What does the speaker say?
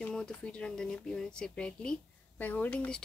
Remove the feeder and the nib unit separately by holding the